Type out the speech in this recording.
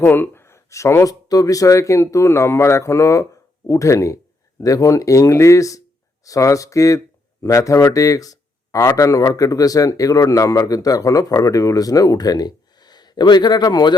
দেখুন, সমস্ত বিষয়ে কিন্তু নাম্বার এখনও উঠেনি। দেখুন, English, Sanskrit, mathematics, art and work education, এগুলোর নাম্বার কিন্তু এখনও ফরমেটিভ ইভ্যালুয়েশনে উঠেনি। এবং এখানে একটা মজা।